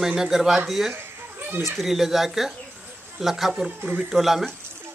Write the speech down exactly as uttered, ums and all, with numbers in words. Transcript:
महीने करवा दिए मिस्त्री ले जाके लखापुर पूर्वी टोला में।